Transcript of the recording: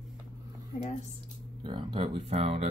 I guess. Yeah, that we found.